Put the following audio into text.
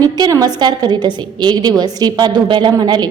नित्य नमस्कार करीत असे. एक दिवस श्रीपाद धोब्याला म्हणाले.